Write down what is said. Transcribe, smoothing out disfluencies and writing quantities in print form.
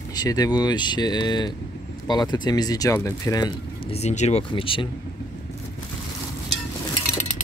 Şeyde bu balata temizleyici aldım. Fren zincir bakım için.